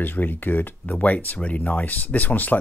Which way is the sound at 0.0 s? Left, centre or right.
Left.